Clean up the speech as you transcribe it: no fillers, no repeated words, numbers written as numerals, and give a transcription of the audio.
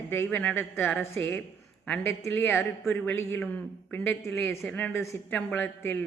தெய்வ நடத்து அரசே, அண்டத்திலே அருட்பெரு வெளியிலும் பிண்டத்திலே சிறுநடு சிற்றம்பலத்தில்.